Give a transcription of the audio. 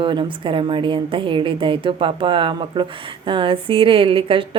ನಮಸ್ಕಾರ ಮಾಡಿ ಅಂತ ಹೇಳಿದ್ದಾಯಿತು. ಪಾಪ ಮಕ್ಕಳು ಸೀರೆಯಲ್ಲಿ ಕಷ್ಟ.